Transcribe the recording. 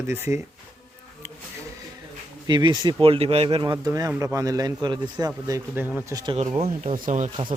দিছি PVC poultry পাইপের মাধ্যমে আমরা পানির লাইন করে দিছি। আপনাদের একটু দেখানোর চেষ্টা করব। এটা হচ্ছে আমাদের খাঁচার।